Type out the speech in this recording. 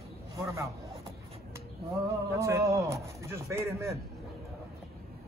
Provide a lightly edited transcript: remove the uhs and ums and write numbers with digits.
Go to mount. That's it. You just bait him in.